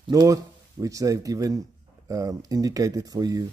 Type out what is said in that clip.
North, which they've given indicated for you.